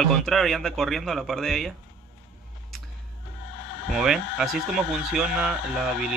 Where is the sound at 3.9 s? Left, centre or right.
Centre.